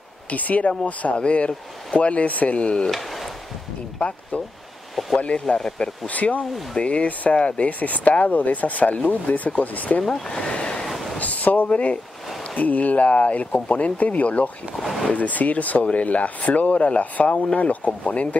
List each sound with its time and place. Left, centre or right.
0.3 s speech: left
2.9 s speech: centre
5.1 s speech: left
5.5 s speech: centre
6.0 s speech: left
6.4 s speech: centre
6.8 s speech: left
10.0 s speech: centre
10.3 s speech: left
11.1 s speech: left
14.8 s speech: centre
15.0 s speech: left